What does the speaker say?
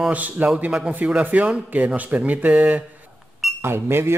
La última configuración que nos permite al medio.